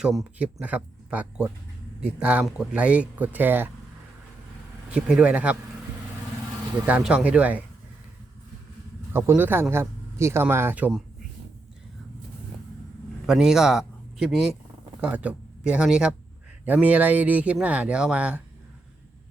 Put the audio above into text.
ชมคลิปนะครับ ฝากกดติดตามกดไลค์กดแชร์ คลิปให้ด้วยนะครับ ติดตามช่องให้ด้วย ขอบคุณทุกท่านครับที่เข้ามาชม วันนี้ก็คลิปนี้ก็จบเพียงเท่านี้ครับ เดี๋ยวมีอะไรดีคลิปหน้า เดี๋ยวเอามา